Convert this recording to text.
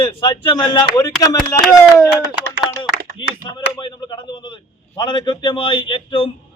സജ്ജമല്ല, ഒരുക്കമല്ല എന്ന് പ്രഖ്യാപിച്ചുകൊണ്ടാണ് ഈ സമരവുമായി നമ്മൾ കടന്നു വന്നത്. വളരെ കൃത്യമായി ഏറ്റവും